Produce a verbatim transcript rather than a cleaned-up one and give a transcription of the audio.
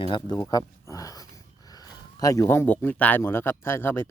นี่ครับดูครับ ถ้าอยู่ห้องบกนี่ตายหมดแล้วครับ ถ้าเข้าไป